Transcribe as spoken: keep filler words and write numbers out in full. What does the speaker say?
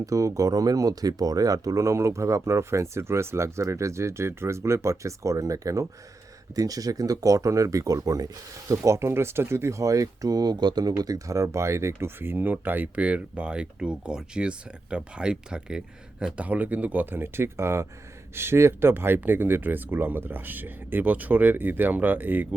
কিন্তু গরমের মধ্যেই পড়ে। আর তুলনামূলকভাবে আপনারা fancy dress, luxury dress, যে যে ড্রেসগুলো পারচেস করেন না কেন, দিন শেষে কিন্তু কটনের বিকল্প নেই। তো কটন ড্রেসটা যদি হয় একটু গতানুগতিক ধারার বাইরে, একটু ভিন্ন টাইপের বা একটু গর্জিয়াস একটা ভাইব থাকে, হ্যাঁ, তাহলে কিন্তু কথা নেই। ঠিক সে একটা ভাইব নিয়ে কিন্তু এই ড্রেসগুলো আমাদের আসছে। এবছরের ঈদে আমরা এইগুলো।